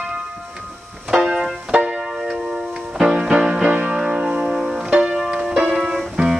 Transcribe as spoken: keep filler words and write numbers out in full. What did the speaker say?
(no speech)